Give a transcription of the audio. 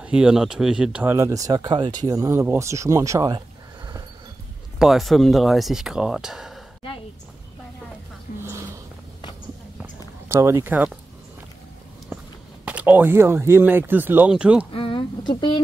Hier natürlich in Thailand ist ja kalt hier, ne? Da brauchst du schon mal einen Schal. Bei 35 Grad. ได้อีก ได้ค่ะ Sawadee krap. Oh, here, he make this long too. กี่ปี